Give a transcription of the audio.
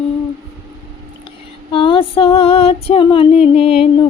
అసాధ్యమని నేను.